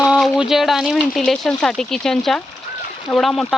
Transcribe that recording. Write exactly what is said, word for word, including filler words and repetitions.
उजेड आणि व्हेंटिलेशनसाठी किचनच्या एवढा मोठा.